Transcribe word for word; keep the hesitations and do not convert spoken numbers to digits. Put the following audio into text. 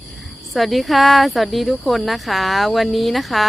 สวัสดีค่ะ สวัสดีทุกคนนะคะ วันนี้นะคะ